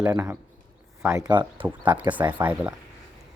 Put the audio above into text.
แล้วนะครับ ไฟก็ถูกตัดกระแสไฟไปแล้ว